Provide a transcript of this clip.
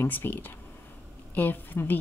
Speed. If the